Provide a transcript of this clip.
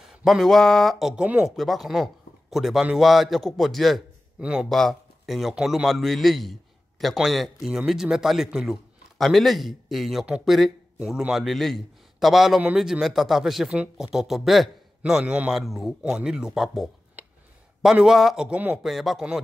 Bá mi wá ọ̀gọ́mọ̀ ọ̀pẹ bákan náà, kò dẹ̀ bá mi wá jẹ́ kó pọ̀ díẹ̀, níwọ̀nba èèyàn kan ló máa lo eléyìí. Tẹ̀kan yẹn èèyàn méjì mẹ́ta lè pín lò, àmì eléyìí èèyàn kan péré òun ló máa lo eléyìí. Tá bá lọ́mọ méjì mẹ́ta tá a fẹ́ ṣe fún ọ̀tọ̀ọ̀tọ̀ bẹ́ẹ̀ náà ni wọ́n máa lò ó, wọn ò ní lò papọ̀. Bá mi wá ọ̀gọ́mọ̀ ọ̀pẹ yẹn bákan náà.